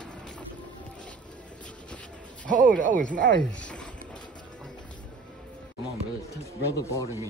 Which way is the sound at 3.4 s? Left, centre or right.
Centre.